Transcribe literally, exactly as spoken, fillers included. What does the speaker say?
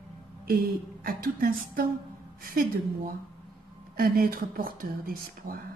Et à tout instant, fais de moi un être porteur d'espoir.